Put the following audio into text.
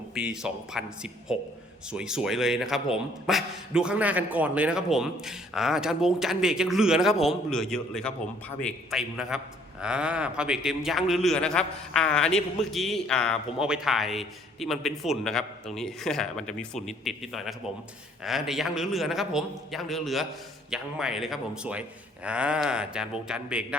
ปี 2016 สวยๆเลยนะครับผมมาดูข้างหน้ากันก่อนเลยนะครับผมจานบงจานเบรกยังเหลือนะครับผมเหลือเยอะเลยครับผมผ้าเบรกเต็มนะครับ ผ้าเบรกเต็มยางเหลือๆนะครับอันนี้ผมเมื่อกี้ผมเอาไปถ่ายที่มันเป็นฝุ่นนะครับ ตรงนี้ มันจะมีฝุ่นนิดติดนิดหน่อยนะครับผมแต่ยางเหลือๆนะครับผมยางเหลือๆยางใหม่เลยครับผมสวย จานบงจานเบรกได้